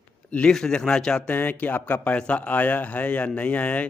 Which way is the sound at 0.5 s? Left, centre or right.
Centre.